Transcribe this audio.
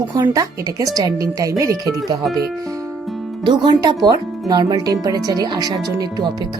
ঘন্টা এটাকে স্ট্যান্ডিং টাইমে রেখে দিতে হবে। 2 ঘন্টা পর নর্মাল টেম্পারেচারে আসার জন্য একটু অপেক্ষা।